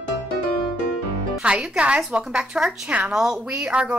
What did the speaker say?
Hi you guys, welcome back to our channel. We are going